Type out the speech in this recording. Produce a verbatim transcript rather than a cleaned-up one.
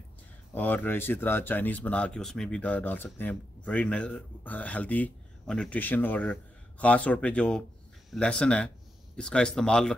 और इसी तरह चाइनीज़ बना के उसमें भी डाल सकते हैं। वेरी हेल्दी और न्यूट्रिशन, और ख़ास तौर पे जो लहसुन है इसका इस्तेमाल।